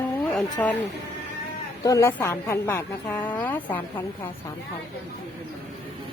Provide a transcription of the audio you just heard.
ยอ่อนช้อน ต้นละ3,000 บาทนะคะ3,000ค่ะ3,000